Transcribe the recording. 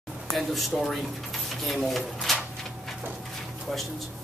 End of story, game over. Questions?